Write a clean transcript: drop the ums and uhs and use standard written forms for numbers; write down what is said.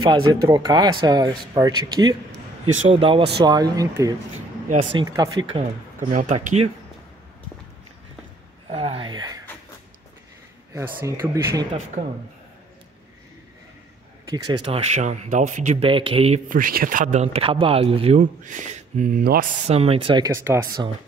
Fazer trocar essa parte aqui e soldar o assoalho inteiro. É assim que tá ficando. O caminhão tá aqui. Ai, é assim que o bichinho tá ficando. O que que vocês estão achando? Dá um feedback aí, porque tá dando trabalho, viu? Nossa, mãe, isso aí que é a situação.